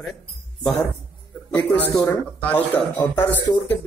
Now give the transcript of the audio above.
बाहर एक कोई स्टोर है ना, अवतार स्टोर के।